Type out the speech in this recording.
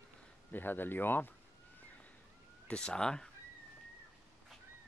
لهذا اليوم 9.